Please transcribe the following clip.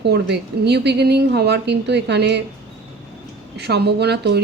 করবে। New beginning হওয়ার কিন্তু এখানে সম্ভাবনা তৈরি।